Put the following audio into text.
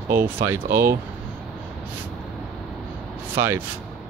050 5.